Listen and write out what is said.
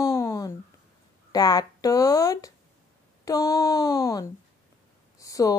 Tattered, torn.